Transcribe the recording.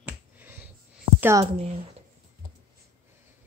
Dogman.